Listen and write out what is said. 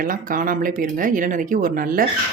எல்லாம் காணாமலே போயிருங்க. இளநரைக்கு ஒரு நல்ல